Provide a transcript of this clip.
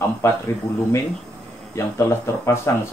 4000 lumen yang telah terpasang.